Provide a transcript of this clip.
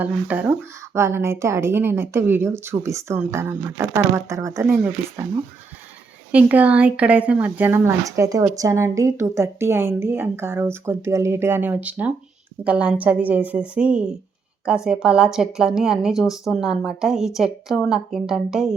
వాళ్ళు ఉంటారు. వాళ్ళనైతే అడిగి నేనైతే వీడియో చూపిస్తూ ఉంటాను అనమాట. తర్వాత తర్వాత నేను చూపిస్తాను. ఇంకా ఇక్కడైతే మధ్యాహ్నం లంచ్కి అయితే వచ్చానండి. 2:30 అయింది. ఇంకా ఆ రోజు కొద్దిగా లేట్గానే వచ్చిన. ఇంకా లంచ్ అది చేసేసి కాసేపు అలా చెట్లని అన్నీ చూస్తున్నా అనమాట. ఈ చెట్లు నాకు ఏంటంటే.